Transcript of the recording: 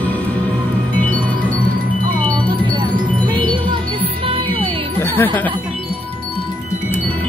Oh, look at him. Lady Luck is smiling.